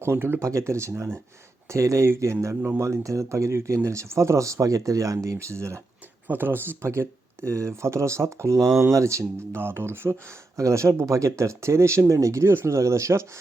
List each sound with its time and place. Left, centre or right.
0.0 s speech: right
0.4 s speech: right
6.2 s speech: right
9.6 s speech: right
10.6 s speech: right